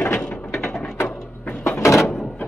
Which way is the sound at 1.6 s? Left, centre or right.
Left.